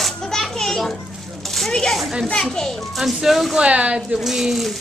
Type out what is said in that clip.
The Batcave. Let me get the Batcave. I'm so glad that we